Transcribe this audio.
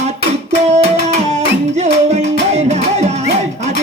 அஞ்சு வண்டி ராஜா. அது.